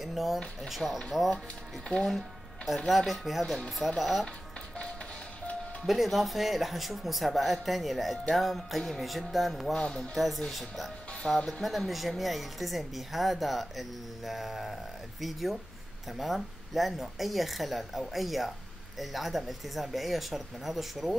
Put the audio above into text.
انه ان شاء الله يكون الرابح بهذا المسابقة. بالإضافة رح نشوف مسابقات تانية لقدام قيمة جدا وممتازة جدا، فبتمنى من الجميع يلتزم بهذا الفيديو، تمام، لأنه أي خلل أو أي عدم التزام بأي شرط من هذا الشروط.